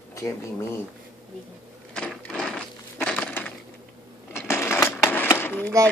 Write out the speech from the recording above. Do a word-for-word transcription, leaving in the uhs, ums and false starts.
Can't be mean. You guys.